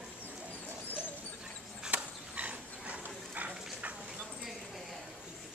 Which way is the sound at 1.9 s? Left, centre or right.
Right.